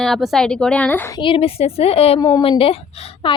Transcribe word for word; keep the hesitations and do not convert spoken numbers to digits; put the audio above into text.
അപ്പോൾ സൈഡിൽ കൂടെയാണ് ഈ ഒരു ബിസിനസ് മൂവ്മെൻറ്റ്.